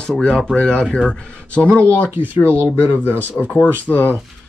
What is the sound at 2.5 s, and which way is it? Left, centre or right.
Speech, right.